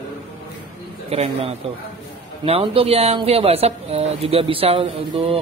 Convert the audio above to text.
Keren banget tuh. Nah, untuk yang via WhatsApp juga bisa untuk